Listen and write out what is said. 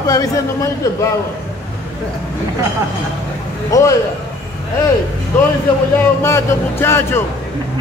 Me avisen nomás y te pago. Oiga, hey, dos encebollados matos, muchachos.